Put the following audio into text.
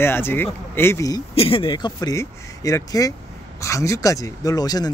네, 아직 AB 네, 커플이 이렇게 광주까지 놀러 오셨는데.